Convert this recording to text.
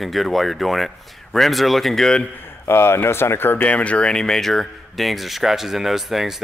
Good while you're doing it. Rims are looking good. No sign of curb damage or any major dings or scratches in those things.